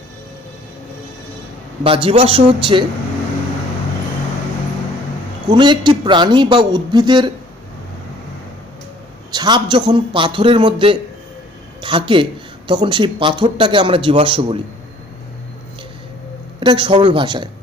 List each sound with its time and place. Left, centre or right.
1.8 s speech: right
5.5 s speech: centre
9.3 s speech: centre
16.6 s speech: right